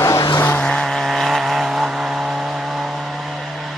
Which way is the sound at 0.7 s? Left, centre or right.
Centre.